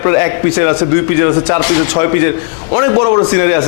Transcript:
আপনার এক পিসের আছে, দুই পিসের আছে, চার পিসের, ছয় পিসের, অনেক বড় বড় সিনারি আছে।